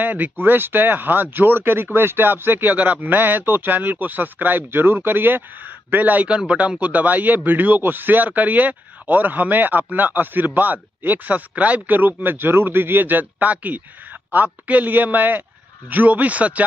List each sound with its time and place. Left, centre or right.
0.0 s a man's voice: right